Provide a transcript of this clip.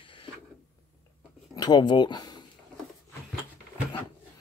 12 volt.